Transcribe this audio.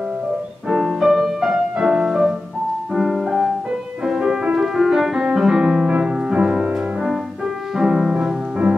(no speech)